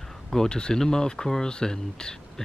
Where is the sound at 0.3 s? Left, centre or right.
Centre.